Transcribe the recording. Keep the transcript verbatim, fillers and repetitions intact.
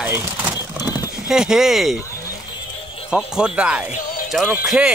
เฮ้เฮ้ คอกโคไดจระเข้